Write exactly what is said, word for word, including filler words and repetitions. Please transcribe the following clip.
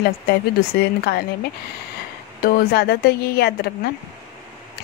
लगता है फिर दूसरे दिन खाने में। तो ज़्यादातर ये याद रखना।